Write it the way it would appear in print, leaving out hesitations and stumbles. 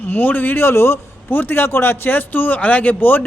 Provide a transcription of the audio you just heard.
3 వీడియోలు పూర్తిగా కూడా చేస్తూ అలాగే బోర్డు.